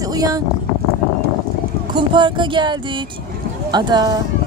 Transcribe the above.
Uyan. Kumpark'a geldik. Ada.